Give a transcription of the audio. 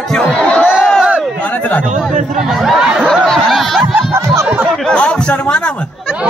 क्यों गाना चला दो, आप शर्माना मत।